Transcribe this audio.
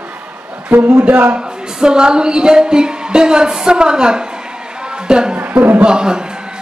Pemuda selalu identik dengan semangat dan perubahan.